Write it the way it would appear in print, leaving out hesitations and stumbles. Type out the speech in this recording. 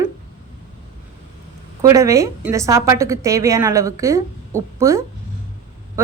கூடவே இந்த சாப்பாட்டுக்கு தேவையான அளவுக்கு உப்பு.